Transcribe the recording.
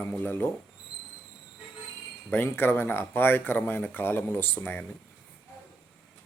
దినములలో భయంకరమైన అపాయకరమైన కాలములు వస్తున్నాయని.